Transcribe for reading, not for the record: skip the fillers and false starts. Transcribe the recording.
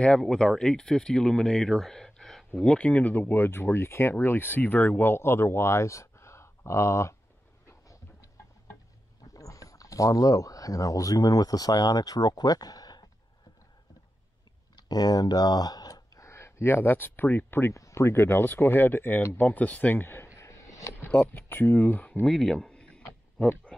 Have it with our 850 illuminator looking into the woods where you can't really see very well otherwise, on low. And I will zoom in with the Sionyx real quick. And yeah, that's pretty good. Now let's go ahead and bump this thing up to medium.